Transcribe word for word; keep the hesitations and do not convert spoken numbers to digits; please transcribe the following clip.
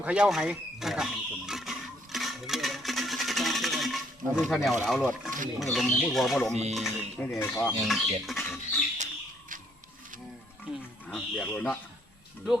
เขย่าไหนะครับ มันเป็นข้าวเหนียวเหรอเอารถมือลมมือวอบ่ลม สี่ ไม่ได้พอ หนึ่งเจ็ด เอาเรียกรถเนาะ ลูก